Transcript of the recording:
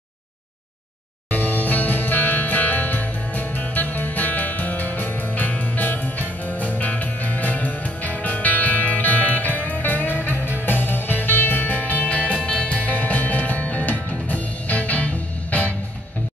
(no speech)